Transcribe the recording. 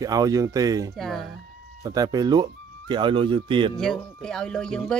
គេឲ្យយើងទេ ចា។ ប៉ុន្តែពេលលក់គេឲ្យលុយយើងទៀត។ យើងគេឲ្យលុយយើងវិញ។